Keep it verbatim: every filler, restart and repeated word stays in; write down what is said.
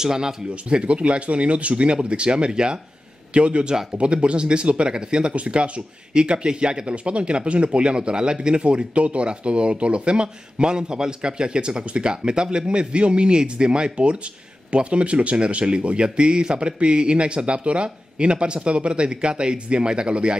Ήταν άθλιος. Το θετικό τουλάχιστον είναι ότι σου δίνει από την δεξιά μεριά και audio jack. Οπότε μπορείς να συνδέσεις εδώ πέρα κατευθείαν τα ακουστικά σου ή κάποια ηχειάκια τέλος πάντων και να παίζουν πολύ ανώτερα. Αλλά επειδή είναι φορητό τώρα αυτό το, το όλο θέμα, μάλλον θα βάλεις κάποια headset ακουστικά. Μετά βλέπουμε δύο mini HDMI ports, που αυτό με ψιλοξενέρωσε λίγο. Γιατί θα πρέπει ή να έχεις αντάπτορα ή να πάρεις αυτά εδώ πέρα τα ειδικά τα HDMI τα καλωδιάκια.